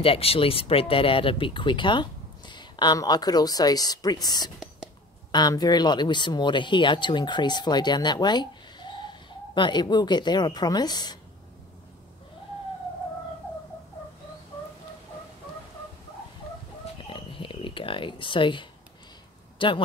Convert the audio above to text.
Actually spread that out a bit quicker. I could also spritz very lightly with some water here to increase flow down that way, but it will get there, I promise. And here we go. So don't